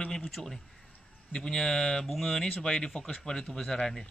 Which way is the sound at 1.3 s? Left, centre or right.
Centre.